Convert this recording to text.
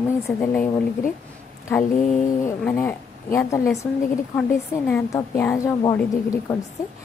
ମୁଇଁ ସେଥିର୍ଲାଗି ବୋଲିକିରି ଖାଲି ମାନେ ୟା ତ ଲେସୁନ୍ ଦେଇକିରି ଖଣ୍ଡିସି, ନାଇଁ ତ ପିଆଜ ଆଉ ବଡ଼ି ଦେଇକିରି କରସି।